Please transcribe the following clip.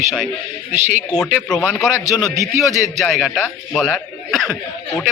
বিষয়। সেই কোর্টে প্রমাণ করার জন্য দ্বিতীয় যে জায়গাটা বলার, কোর্টে।